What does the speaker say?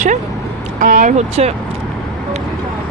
আর হচ্ছে।